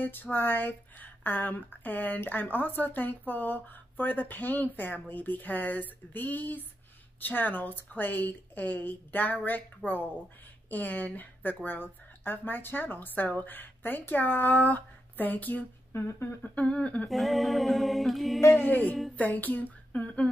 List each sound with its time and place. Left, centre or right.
0.0 s speech: left
15.9 s humming: left
16.4 s speech: left
17.1 s a sound: centre
18.4 s speech: left